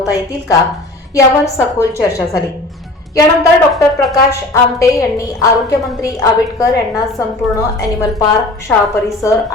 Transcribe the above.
येतील का, यावर सखोल चर्चा झाली. यानंतर डॉक्टर प्रकाश आमटे यांनी आरोग्यमंत्री आबिटकर यांना संपूर्ण ॲनिमल पार्क, शाळा परिसर.